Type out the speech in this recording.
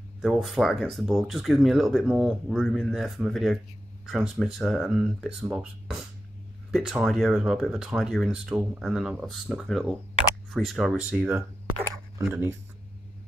They're all flat against the board. Just gives me a little bit more room in there for my video transmitter and bits and bobs. A bit tidier as well, a bit of a tidier install, and then I've snuck my little FrSky receiver underneath.